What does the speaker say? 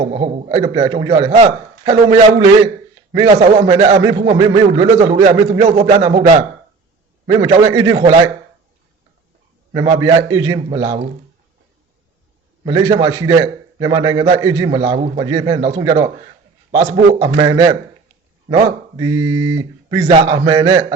မဟုတ်ဘူး။အဲ့တော့ပြန်အကြောင်းကြားတယ်ဟာဟဲ့လို့မရဘူးလေ။မင်းကစာအုပ်အမှန်နဲ့အမင်းဖုန်းကမင်းကိုလွတ်လွတ်စွာလုပ်ရမင်းသူမြောက်သွားပြနာမဟုတ်တာ။မင်းမကြောက်ရင် agent ခေါ်လိုက်။မြန်မာပြည်က agent မလာဘူး။မလေးရှားမှာရှိတဲ့မြန်မာနိုင်ငံသား agent မလာဘူး။ဟိုရေးဖဲနောက်ဆုံးကျတော့ passport အမှန်နဲ့နော်ဒီ visa အမှန်နဲ့။